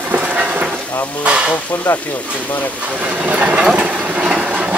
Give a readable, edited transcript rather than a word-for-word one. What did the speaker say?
Am confundat eu filmarea cu fotografia.